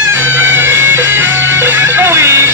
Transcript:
各位。